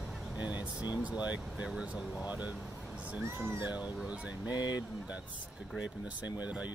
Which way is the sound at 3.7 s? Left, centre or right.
Centre.